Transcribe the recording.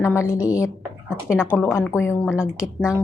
Na maliliit at pinakuluan ko yung malagkit ng